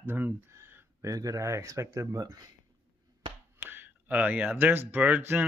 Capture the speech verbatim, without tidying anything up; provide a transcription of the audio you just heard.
Doing very good, I expected, but uh, yeah, there's birds in.